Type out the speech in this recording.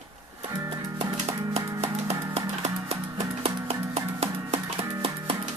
(no speech)